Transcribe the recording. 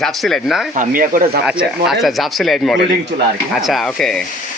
ঝাপসি light না? হ্যাঁ, মিয়াকোটা ঝাপসি light model. আচ্ছা, ঝাপসি light model. Folding চুলা আর কি, হ্যাঁ। আচ্ছা, ওকে।